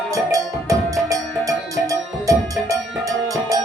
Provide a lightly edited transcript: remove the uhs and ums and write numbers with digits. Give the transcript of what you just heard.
(no speech)